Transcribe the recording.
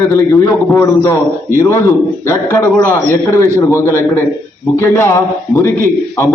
రైతులకు ఇవ్వకపోవడంతో ఈరోజు ఎక్కడ కూడా ఎక్కడ వేసిన గొంగలు ఎక్కడే, ముఖ్యంగా మురికి. ఆ.